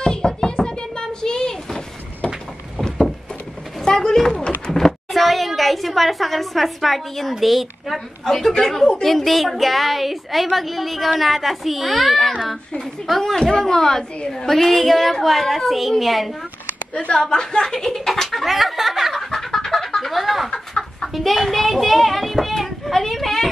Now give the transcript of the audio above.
Uy, ito yung sabihan, Mamshi. Sagulin mo. So, ayan guys, yung para sa Christmas party, yung date. Yung date, guys. Ay, magliligaw na ata si, ano. Wag mo, wag mo, wag. Magliligaw na po ata si Amiel. Totoo pa. Hindi, hindi, hindi. Alime! Alime!